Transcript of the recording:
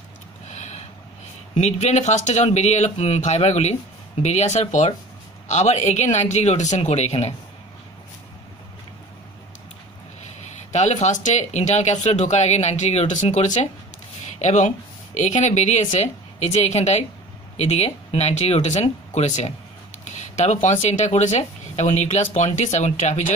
Mid ব্রেনে ফার্স্টে যখন বেরিয়ে এলো ফাইবারগুলি, বেরিয়ে আসার পর আবার again 90 degree rotation করে এখানে। তাহলে ফার্স্টে ইন্টারনাল ক্যাপসুলে ঢোকার আগে 90 ডিগ্রি রোটেশন করেছে এবং এখানে বেরিয়ে এসে এই যে এখানটায় এদিকে 90 ডিগ্রি রোটেশন করেছে। তারপর পন্সে এন্টার করেছে এবং নিউক্লিয়াস পন্টিস এবং ট্রাপিজয়েড।